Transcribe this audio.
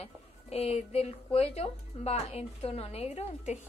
Del cuello va en tono negro, en tejido.